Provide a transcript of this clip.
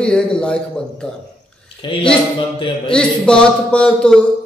1 लाख बनता है। कई लाख बनते हैं। इस बात पर तो।